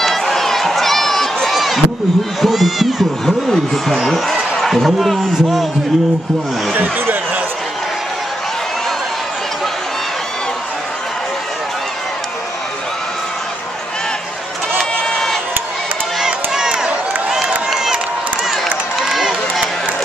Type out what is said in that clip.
Number 3, Colby Cooper hurries the pilot, but hold on to the yellow flag. Can't do that in high school.